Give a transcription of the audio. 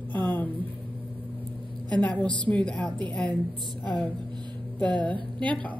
And that will smooth out the ends of the nail polish.